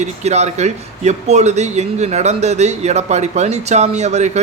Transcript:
இருக்கிறார்கள். எப்பொழுது எங்கு நடந்தது? எடப்பாடி பழனிசாமி அவர்கள்.